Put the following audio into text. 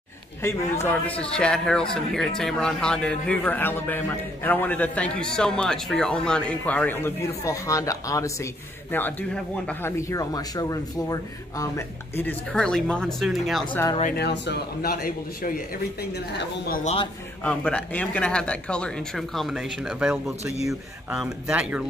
Hey Moozar, this is Chad Harrelson here at Tameron Honda in Hoover, Alabama, and I wanted to thank you so much for your online inquiry on the beautiful Honda Odyssey. Now, I do have one behind me here on my showroom floor. It is currently monsooning outside right now, so I'm not able to show you everything that I have on my lot, but I am going to have that color and trim combination available to you that you're